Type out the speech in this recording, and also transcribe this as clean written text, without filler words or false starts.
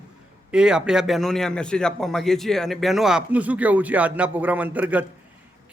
એ આપણે આ બહેનોને આ મેસેજ આપવા માગીએ છીએ. અને બહેનો, આપનું શું કહેવું છે આજના પ્રોગ્રામ અંતર્ગત?